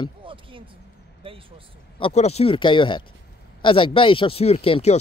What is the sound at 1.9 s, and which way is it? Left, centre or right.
Speech, left.